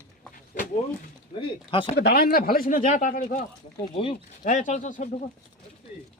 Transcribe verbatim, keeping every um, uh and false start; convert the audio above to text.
হ্যাঁ, সব দাঁড়ায় না, ভালো ছিল, যা তাড়াতাড়ি কর। এই চল চল, সব ঢুকো।